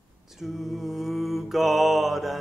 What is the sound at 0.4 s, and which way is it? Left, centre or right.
Mantra, centre.